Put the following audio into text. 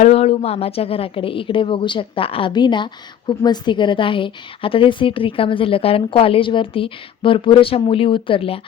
हळूहळू मामाच्या घराकडे. इकडे बघू शकता, आबी ना खूप मस्ती करत आहे. आता ते सीट रिकामं झालं, कारण कॉलेजवरती भरपूर अशा मुली उतरल्या.